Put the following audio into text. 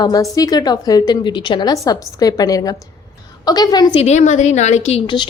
Secret of Health and Beauty சேனலை subscribe பண்ணிடுங்க. Okay friends, இதே மாதிரி நாளைக்கு இன்ட்ரெஸ்ட்.